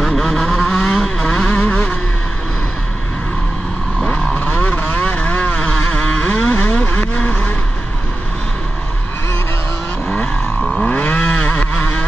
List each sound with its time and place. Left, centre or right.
0.0 s vehicle: centre
1.5 s vehicle: left
4.4 s a sound: left
5.0 s vehicle: left
10.6 s a sound: centre
10.9 s vehicle: left